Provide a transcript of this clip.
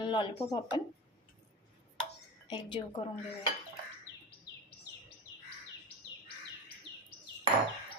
Lollipop आपण एकजीव करून घेऊया.